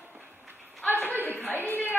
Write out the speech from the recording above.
Acıklıydı kaynıyla.